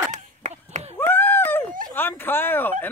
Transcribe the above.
Woo! I'm Kyle, and